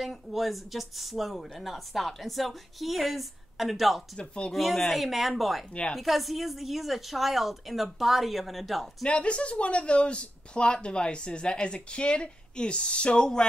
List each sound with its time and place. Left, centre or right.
0.0 s speech: centre
5.7 s speech: left
5.9 s speech: centre
9.0 s speech: left